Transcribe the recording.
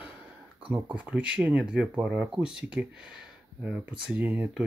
Кнопка включения, две пары акустики, подсоединение.